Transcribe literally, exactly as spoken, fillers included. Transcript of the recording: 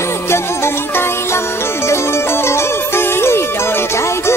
Chân bùn tay lắm đừng uổng phí đời trai.